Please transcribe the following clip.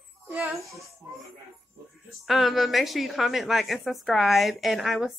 Yeah. But make sure you comment, like, and subscribe. And I will